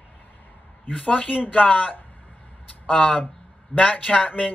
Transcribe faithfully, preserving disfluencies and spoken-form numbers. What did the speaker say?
You fucking got uh, Matt Chapman.